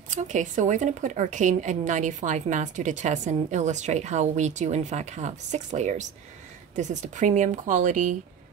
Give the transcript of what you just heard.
Okay, so we're going to put our KN95 mask to the test and illustrate how we do in fact have 6 layers. This is the premium quality.